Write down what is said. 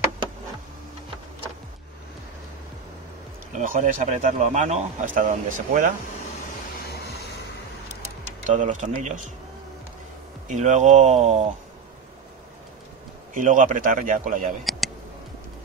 Lo mejor es apretarlo a mano hasta donde se pueda, todos los tornillos, y luego apretar ya con la llave.